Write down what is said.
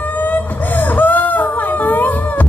ไหวไหม